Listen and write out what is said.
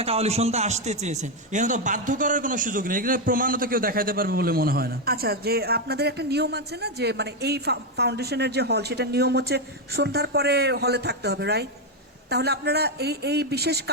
কাওয়ালি সন্ধ্যা আসতে চেয়েছেন, এখানে তো বাধ্য করার কোনো সুযোগ নেই, এখানে প্রমাণও তো কেউ দেখাইতে পারবে বলে মনে হয় না। আচ্ছা, যে আপনাদের একটা নিয়ম আছে না যে মানে এই ফাউন্ডেশনের যে হল, সেটা নিয়ম হচ্ছে সন্ধ্যার পরে হলে থাকতে হবে, রাইট? তাহলে আপনারা এই বিশেষ